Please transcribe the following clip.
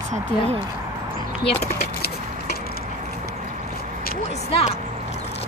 Yeah. Yeah. What is that?